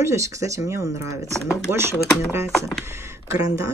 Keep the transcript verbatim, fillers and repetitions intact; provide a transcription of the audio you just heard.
Пользуюсь, кстати, мне он нравится. Но больше вот мне нравится карандаш.